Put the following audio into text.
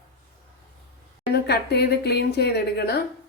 ഒന്ന് കട്ട് ചെയ്ത് ക്ലീൻ ചെയ്തെടുക്കണം.